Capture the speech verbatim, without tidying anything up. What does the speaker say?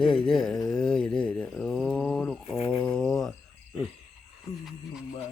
ดื้ออย่าดื้อเอออย่าดื้ออย่าดื้อโอ้ลูกโอ้.